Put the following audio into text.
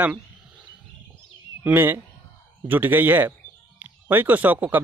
में जुट गई है। वहीं को शव को।